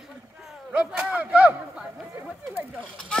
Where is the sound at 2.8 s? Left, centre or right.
Centre.